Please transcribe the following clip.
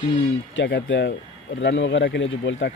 क्या कहते हैं रन वगैरह के लिए जो बोलता है।